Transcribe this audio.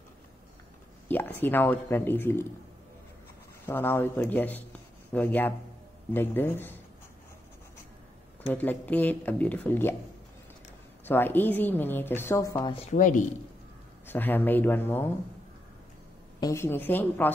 Yeah, see, now it went easily. So now we could just go gap like this. So it like create a beautiful gap. So our easy miniature sofa is ready. So I have made one more. And using the same process.